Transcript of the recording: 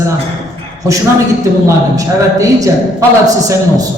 Hoşuna mı gitti bunlar demiş. Evet deyince al hepsi senin olsun.